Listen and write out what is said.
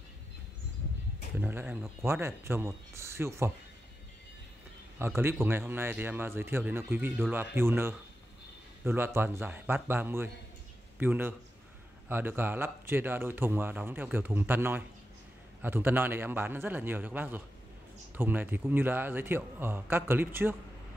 Phải nói là em nó quá đẹp cho một siêu phẩm. Clip của ngày hôm nay thì em giới thiệu đến quý vị đôi loa Pioneer, đôi loa toàn giải bass 30 Pioneer, được lắp trên đôi thùng đóng theo kiểu thùng Tannoy. Thùng Tannoy này em bán rất là nhiều cho các bác rồi. Thùng này thì cũng như đã giới thiệu ở các clip trước.